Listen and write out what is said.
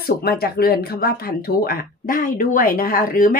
ศุกร์มาจากเรือนคำว่าพันธุอ่ะได้ด้วยนะคะหรือแม้